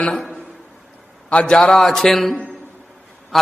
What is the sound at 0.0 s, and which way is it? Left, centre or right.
Speech, centre.